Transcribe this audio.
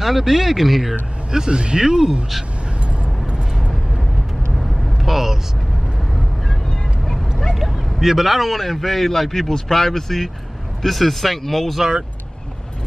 Kind of big in here. This is huge. Pause. Yeah, but I don't want to invade like people's privacy. This is St. Mozart.